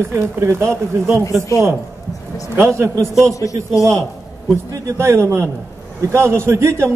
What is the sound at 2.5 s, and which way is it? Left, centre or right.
Speech, right.